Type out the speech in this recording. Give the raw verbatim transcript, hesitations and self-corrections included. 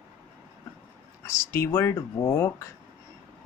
Stewart walk.